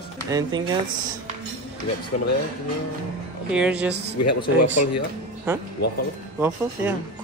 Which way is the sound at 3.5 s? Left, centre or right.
Centre.